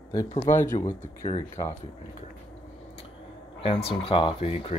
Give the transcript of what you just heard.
They provide you with the Keurig coffee maker and some coffee, cream.